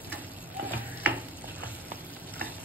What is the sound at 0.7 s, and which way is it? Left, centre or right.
Tick-tock, centre.